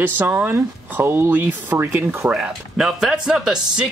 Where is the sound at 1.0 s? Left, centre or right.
Right.